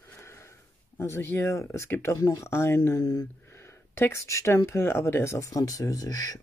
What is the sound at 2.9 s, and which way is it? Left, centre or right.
Speech, left.